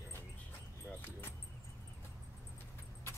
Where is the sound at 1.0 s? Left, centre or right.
Left.